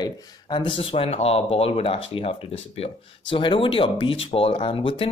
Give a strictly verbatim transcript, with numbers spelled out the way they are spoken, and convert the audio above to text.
And this is when our ball would actually have to disappear. So head over to your beach ball, and within